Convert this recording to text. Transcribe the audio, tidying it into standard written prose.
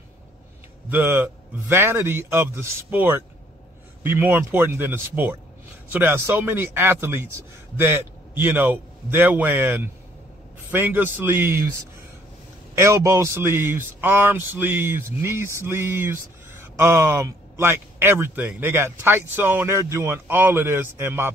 The vanity of the sport be more important than the sport. So there are so many athletes that, you know, they're wearing finger sleeves, elbow sleeves, arm sleeves, knee sleeves, like everything. They got tights on. They're doing all of this. And my